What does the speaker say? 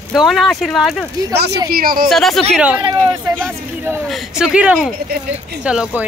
दो ना आशीर्वाद। सदा सुखी रहो। सदा सुखी रहो। सदा सुखी रहो। सुखी रहूं। चलो कोई।